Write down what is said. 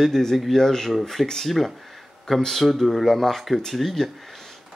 Des aiguillages flexibles comme ceux de la marque Tillig.